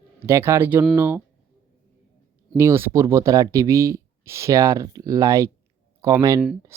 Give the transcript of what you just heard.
দেখার জন্য news Purbotara TV share, like, comment.